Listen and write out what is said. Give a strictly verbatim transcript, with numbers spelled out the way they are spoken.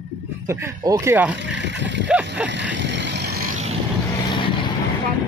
Okay ah.